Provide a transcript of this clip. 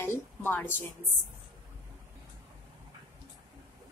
Margins.